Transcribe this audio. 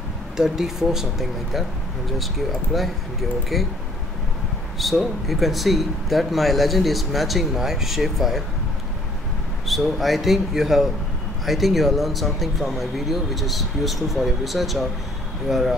34, something like that, and just give apply and give OK. So you can see that my legend is matching my shapefile. So I think you have learned something from my video which is useful for your research or your